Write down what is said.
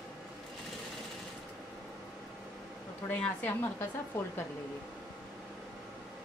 और थोड़ा यहाँ से हम हल्का सा फोल्ड कर लेंगे।